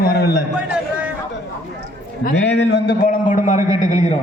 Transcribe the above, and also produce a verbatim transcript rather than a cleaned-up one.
வரவில்லை. விரைவில் வந்து கோலம் போடுமாறு கேட்டுக்கொள்கிறோம்.